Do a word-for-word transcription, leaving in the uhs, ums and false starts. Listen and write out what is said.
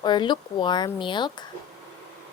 or lukewarm milk.